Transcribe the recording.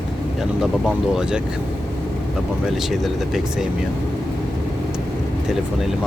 Yanımda babam da olacak. Babam öyle şeyleri de pek sevmiyor. Telefon elime.